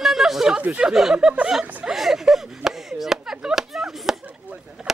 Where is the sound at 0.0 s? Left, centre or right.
Centre.